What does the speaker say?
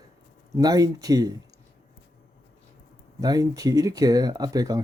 90, 90 이렇게 앞에.